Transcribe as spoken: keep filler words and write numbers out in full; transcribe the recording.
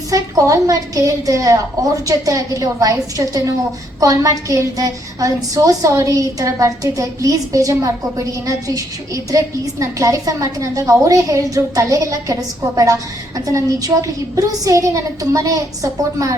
In fact ಕಾಲ್ ಮಾಡಿ ಕೇಳಿದೆ, ಅವ್ರ ಜೊತೆ ಆಗಿರಲಿ ಅವ್ರ ವೈಫ್ ಜೊತೆನೂ ಕಾಲ್ ಮಾಡಿ ಕೇಳಿದೆ, ಸೋ ಸಾರಿ, ಈ ಥರ ಬರ್ತಿದೆ, ಪ್ಲೀಸ್ ಬೇಜಾರು ಮಾಡ್ಕೋಬೇಡಿ, ಏನಾದರೂ ಇಶ್ಯೂ ಇದ್ದರೆ ಪ್ಲೀಸ್ ನಾನು ಕ್ಲಾರಿಫೈ ಮಾಡ್ತೀನಿ ಅಂದಾಗ ಅವರೇ ಹೇಳಿದ್ರು, ತಲೆಗೆಲ್ಲ ಕೆಡಿಸ್ಕೋಬೇಡ ಅಂತ. ನಾನು ನಿಜವಾಗ್ಲೂ ಇಬ್ಬರೂ ಸೇರಿ ನನಗೆ ತುಂಬಾ ಸಪೋರ್ಟ್ ಮಾಡಿ.